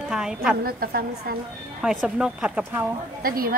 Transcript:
ท้ายผัด เลิกแต่ฟังมันสั้น หอยสบนกผัดกะเพรา แต่ดีว่า